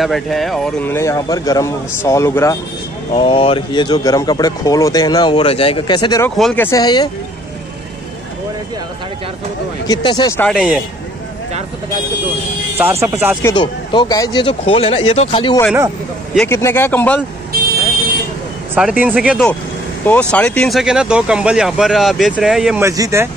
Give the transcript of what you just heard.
बैठे हैं और उन्होंने यहाँ पर गरम शॉल वगैरह और ये जो गरम कपड़े खोल होते हैं ना वो रजाई का कैसे दे रहे हो? खोल कैसे है ये? 450 के दो हैं। कितने से स्टार्ट है ये? 450 के दो। 450 के दो। तो गाइस ये जो खोल है ना, ये तो खाली हुआ है ना, ये कितने का है कंबल? 350 के दो। तो 350 के ना दो कंबल यहाँ पर बेच रहे हैं। ये मस्जिद है।